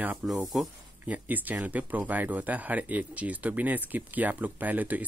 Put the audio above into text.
आप लोगों को इस चैनल पे प्रोवाइड होता है हर एक चीज़। तो बिना स्किप किए आप लोग पहले तो इस